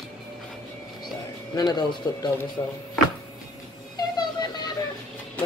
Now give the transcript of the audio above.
Sorry. None of those flipped over, so it doesn't matter.